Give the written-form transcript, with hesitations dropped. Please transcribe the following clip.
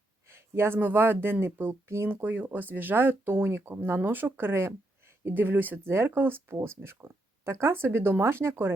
Я змиваю денний пил пінкою, освіжаю тоніком, наношу крем і дивлюсь у дзеркало з посмішкою. Така собі домашня.